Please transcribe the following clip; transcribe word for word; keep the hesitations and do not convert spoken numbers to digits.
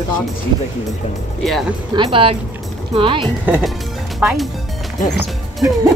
She, she's like even trying. Yeah. Hi, Bug. Hi. Bye.